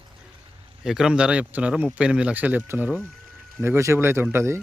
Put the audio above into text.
ఎకరం ధర చెప్తున్నారు 38 లక్షలు చెప్తున్నారు. నెగోషియబుల్ అయితే ఉంటుంది.